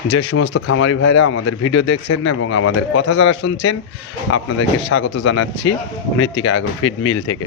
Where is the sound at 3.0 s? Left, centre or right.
Left.